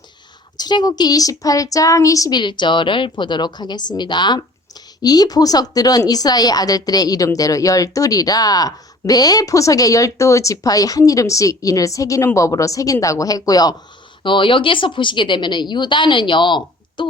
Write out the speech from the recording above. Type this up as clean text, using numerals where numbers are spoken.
출애굽기 28장 21절을 보도록 하겠습니다. 이 보석들은 이스라엘 아들들의 이름대로 12리라. 매 보석에 12지파의 한 이름씩 인을 새기는 법으로 새긴다고 했고요. 여기에서 보시게 되면 유다는요. 또